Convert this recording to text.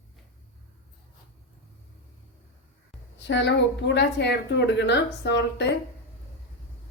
ശകലം ഉപ്പൂടെ ചേർത്ത് കൊടുക്കണം, സോൾട്ട്.